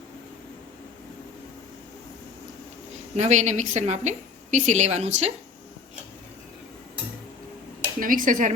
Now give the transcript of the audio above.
હવે એને મિક્સરમાં આપણે પીસી લેવાનું છે. અને મિક્સર જારમાં.